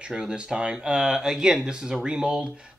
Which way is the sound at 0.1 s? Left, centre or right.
Centre.